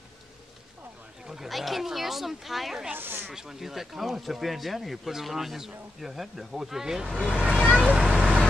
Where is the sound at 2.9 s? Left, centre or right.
Right.